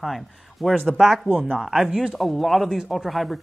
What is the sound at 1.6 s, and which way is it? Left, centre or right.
Speech, centre.